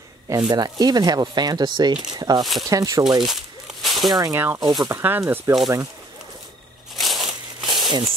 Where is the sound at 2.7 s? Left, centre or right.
Right.